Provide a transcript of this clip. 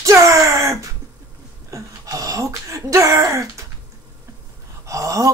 Derp! Hulk Derp! Hulk.